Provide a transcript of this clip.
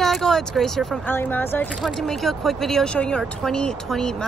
It's Grace here from LA Mazda. I just wanted to make you a quick video showing you our 2020